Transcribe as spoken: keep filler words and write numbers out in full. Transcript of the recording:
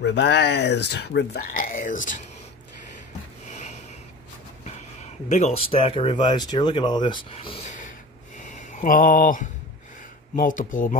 Revised, revised. Big old stack of revised here. Look at all this. All multiple,